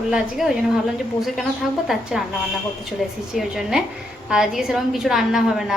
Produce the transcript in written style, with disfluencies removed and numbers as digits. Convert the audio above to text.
আজকে, ওই জন্য ভাবলাম যে বসে কেন থাকবো, তার চেয়ে রান্না বান্না করতে চলে এসেছি ওই জন্যে। আর আজকে সেরকম কিছু রান্না হবে না।